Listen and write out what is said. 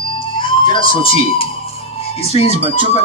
जरा सोचिए, इसमें इस बच्चों का।